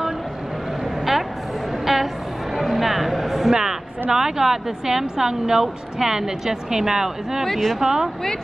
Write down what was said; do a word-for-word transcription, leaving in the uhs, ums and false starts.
X S Max. Max. And I got the Samsung Note ten that just came out. Isn't it which, beautiful? Which